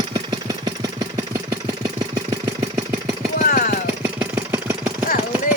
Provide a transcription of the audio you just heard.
Wow. That'll do.